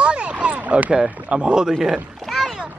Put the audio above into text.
Hold it then. Okay, I'm holding it. Daddy.